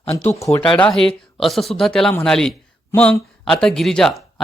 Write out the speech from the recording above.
आणि तू खोटारडा आहे असं सुद्धा त्याला म्हणाली. मग आता गिरिजा.